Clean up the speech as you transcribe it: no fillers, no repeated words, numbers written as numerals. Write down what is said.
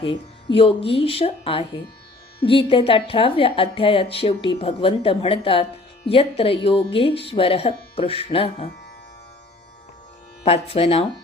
योगीश आहे. गीतेत 18व्या अध्यायात शेवटी भगवंत म्हणतात, यत्र योगेश्वरः कृष्णः. पाचवं नाव.